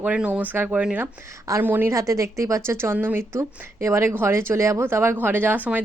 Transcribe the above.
করে নমস্কার করে নিলাম। আর মনির হাতে দেখতেই পাচ্ছ চন্দ্রমৃত্যু। এবারে ঘরে চলে যাবো। তো আবার ঘরে যাওয়ার সময়।